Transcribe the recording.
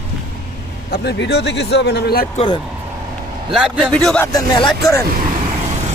আপনি ভিডিওতে কিছু হবে না, আপনি লাইভ করেন। লাইভ ভিডিও বাদ দেন, লাইভ করেন।